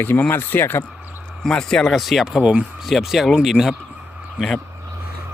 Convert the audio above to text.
สิมามัดเสียกครับ มัดเสียกแล้วก็เสียบครับผม เสียบเสียกลงดินครับ นะครับ